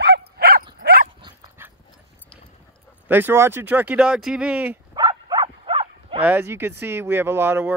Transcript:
Thanks for watching Truckee Dog TV. As you can see, we have a lot of work.